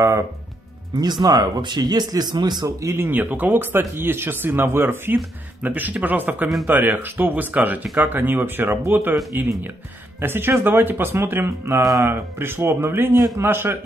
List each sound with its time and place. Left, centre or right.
0.9 s speech: right
3.0 s speech: right